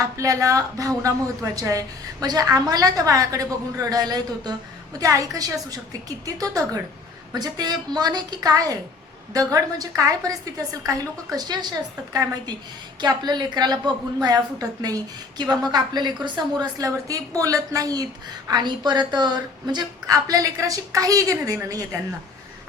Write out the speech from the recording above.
आपल्याला भावना महत्त्वाच्या आहे. म्हणजे आम्हाला त्या बाळाकडे बघून रडायला येत होतं, मग ती आई कशी असू शकते? किती तो दगड, म्हणजे ते मन आहे की काय आहे दगड, म्हणजे काय परिस्थिती असेल? काही लोक कसे असे असतात काय माहिती, की आपल्या लेकराला बघून माया फुटत नाही किंवा मग आपलं लेकरू समोर असल्यावरती बोलत नाहीत आणि परत म्हणजे आपल्या लेकराशी काहीही घेणं देणं नाही आहे त्यांना.